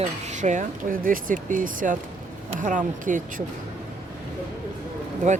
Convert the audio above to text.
Ще ось 250 грам кетчуп.